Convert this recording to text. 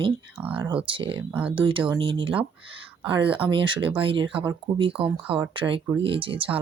আর হচ্ছে দইটাও নিয়ে নিলাম। আর আমি আসলে বাইরের খাবার খুবই কম খাওয়ার ট্রাই করি। এই যে ঝাল।